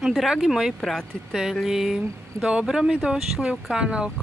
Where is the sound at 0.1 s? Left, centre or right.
Centre.